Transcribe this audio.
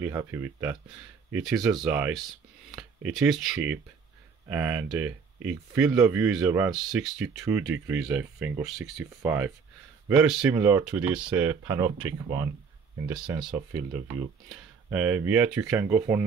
Happy with that. It is a Zeiss. It is cheap, and field of view is around 62 degrees, I think, or 65. Very similar to this Panoptic one in the sense of field of view. Yet you can go for